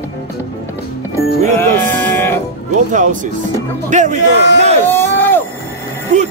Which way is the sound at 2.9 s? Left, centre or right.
Right.